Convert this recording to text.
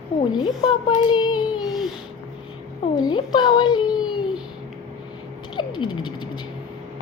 ওলে বাবালে, ওলে বাবালে।